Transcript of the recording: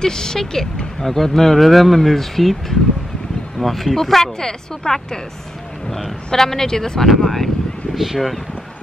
Just shake it. I got no rhythm in these feet. My feet. We'll practice. We'll practice. No. But I'm going to do this one on my own. Sure.